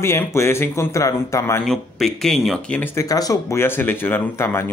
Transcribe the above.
También puedes encontrar un tamaño pequeño. Aquí en este caso voy a seleccionar un tamaño.